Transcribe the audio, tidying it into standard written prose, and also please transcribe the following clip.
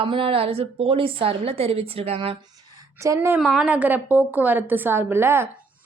தமிழ்நாடு அரசு போலீஸ் சார்பில் தெரிவிச்சிருக்காங்க. சென்னை மாநகர போக்குவரத்து சார்பில்.